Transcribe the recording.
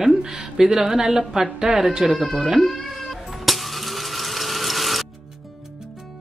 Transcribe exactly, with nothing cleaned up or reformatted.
இப்போ இதில் வந்து நல்லா பட்டை அரைச்சி எடுக்க போகிறேன்.